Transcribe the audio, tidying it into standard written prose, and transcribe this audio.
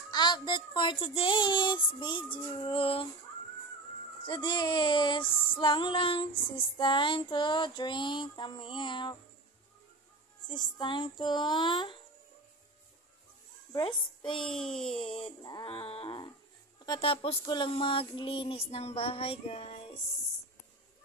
Update for today's video. Today is Lang Lang. It's time to drink a milk. It's time to breastfeed. Kakatapos ko lang maglinis ng bahay, guys.